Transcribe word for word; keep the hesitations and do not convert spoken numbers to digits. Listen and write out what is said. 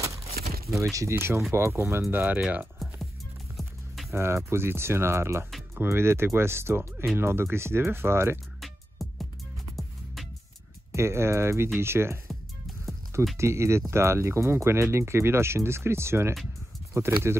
dove ci dice un po' come andare a eh, posizionarla. Come vedete, questo è il nodo che si deve fare e eh, vi dice tutti i dettagli. Comunque nel link che vi lascio in descrizione potrete